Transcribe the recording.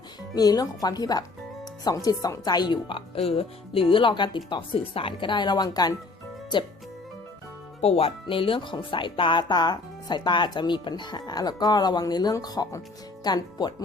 มีเรื่องของความที่แบบสองจิตสองใจอยู่อะเออ หรือรอการติดต่อสื่อสารก็ได้ระวังการเจ็บ ปวดในเรื่องของสายตาสายตาอาจจะมีปัญหา แล้วก็ระวังในเรื่องของการปวด